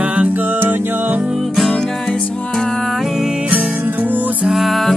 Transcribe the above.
Kơ nhŏng bơngai suai, du sang.